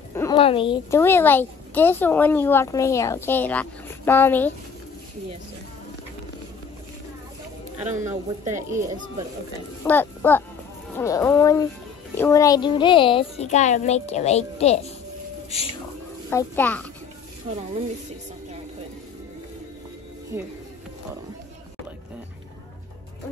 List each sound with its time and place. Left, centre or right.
0.1 s a woman's voice: centre
8.0 s speech: centre
9.8 s a woman's voice: centre
16.3 s speech: centre
20.3 s speech: centre